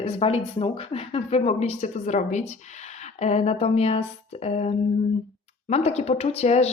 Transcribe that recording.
zwalić z nóg. Wy mogliście to zrobić. Natomiast mam takie poczucie,